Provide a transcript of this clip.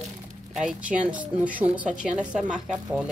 Aí tinha, no chumbo só tinha dessa marca Apollo.